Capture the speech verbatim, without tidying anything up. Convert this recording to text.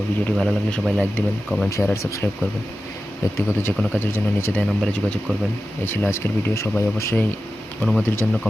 ভিডিওটি ভালো লাগলে সবাই লাইক দিবেন, কমেন্ট, শেয়ার আর সাবস্ক্রাইব করবেন। ব্যক্তিগত যে কোনো কাজের জন্য নিচে দেওয়া নম্বরে যোগাযোগ করবেন। এই ছিল আজকের ভিডিও। সবাই অবশ্যই অনুমতির জন্য।